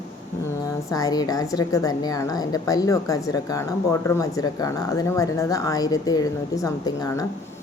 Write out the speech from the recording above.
സാരിയുടെ അജ്രക്ക് തന്നെയാണ്. അതിന്റെ പല്ലുമൊക്കെ അജ്രക്കാണ്, ബോർഡറും അജ്രക്കാണ്. അതിന് വരുന്നത് 1700 സംതിങ് ആണ്.